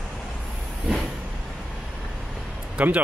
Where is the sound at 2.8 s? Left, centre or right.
Right.